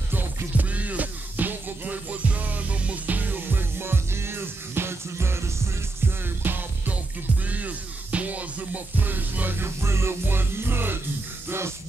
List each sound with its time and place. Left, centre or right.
0.6 s music: right